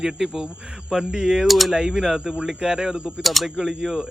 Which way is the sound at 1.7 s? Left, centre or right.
Centre.